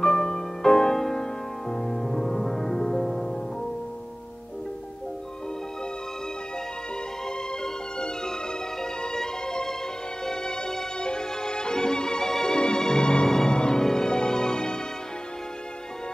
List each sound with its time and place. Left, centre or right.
0.0 s music: centre
7.2 s music: centre